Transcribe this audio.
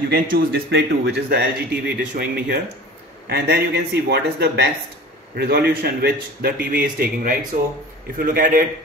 You can choose display 2, which is the LG TV it is showing me here. And then you can see what is the best resolution which the TV is taking, right? So if you look at it,